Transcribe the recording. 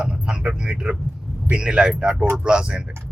100 metre പിന്നിലായിട്ട് ആ toll പ്ലാസേന്റെ.